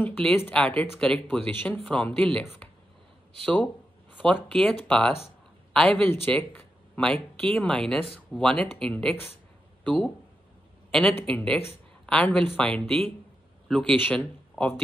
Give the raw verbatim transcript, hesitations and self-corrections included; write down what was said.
Placed at its correct position from the left. So for kth pass, I will check my k minus oneth index to nth index and will find the location of the